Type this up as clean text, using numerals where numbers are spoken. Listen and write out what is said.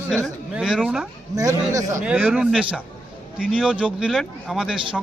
মেহরুন্নেসা, তিনিও যোগ দিলেন আমাদের সঙ্গে।